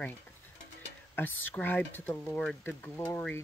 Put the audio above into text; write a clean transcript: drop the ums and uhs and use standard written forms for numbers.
Ascribe to the Lord the glory.